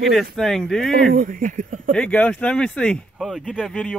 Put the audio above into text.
Look at this thing, dude. Oh my God. Here goes. Let me see. Hold on, get that video.